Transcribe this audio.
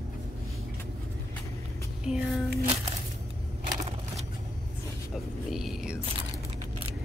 And some of these.